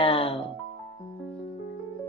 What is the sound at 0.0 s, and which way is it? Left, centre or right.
Music, left.